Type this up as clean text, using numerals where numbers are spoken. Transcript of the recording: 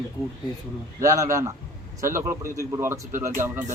கூப்பிட்டு பேச சொல்லுவேன். வேணாம் வேணாம், செல்லை கூட பிடிங்கி தூக்கி போட்டு உடச்சு போயிரு வண்டி அவனுக்கு.